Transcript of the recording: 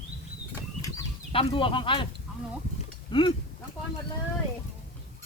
ตำถั่วของใคร ของหนู อืม น้องปอนหมดเลย